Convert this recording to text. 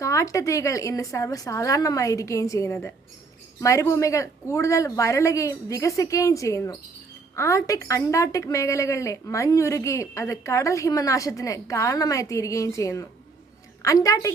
കാട്ടുതീകൾ ഇന്ന് സർവ്വസാധാരണമായിരിക്കുകയും ചെയ്യുന്നത്. മരുഭൂമികൾ കൂടുതൽ വരളുകയും വികസിക്കുകയും ചെയ്യുന്നു. ആർട്ടിക്, അന്റാർട്ടിക് മേഖലകളിലെ മഞ്ഞുരുകുകയും അത് കടൽ ഹിമനാശത്തിന് കാരണമായി തീരുകയും ചെയ്യുന്നു. അന്റാർട്ടിക്.